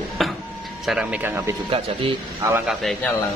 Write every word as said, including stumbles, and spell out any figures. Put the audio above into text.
Jarang megang H P juga, jadi alangkah baiknya.